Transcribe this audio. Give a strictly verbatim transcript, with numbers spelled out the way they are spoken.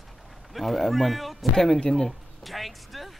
A ver, bueno, ustedes me entienden.